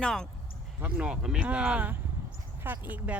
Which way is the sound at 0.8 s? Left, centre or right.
Centre.